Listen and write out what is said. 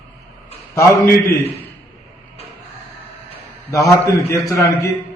తాగునీటి దాహార్తిని తీర్చడానికి.